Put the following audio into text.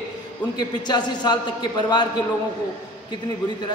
उनके 85 साल तक के परिवार के लोगों को कितनी बुरी तरह।